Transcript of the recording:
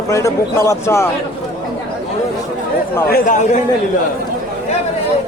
এটা বকনা বাচ্চা, বকনা বাচ্চা।